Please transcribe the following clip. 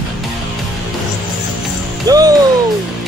Yo.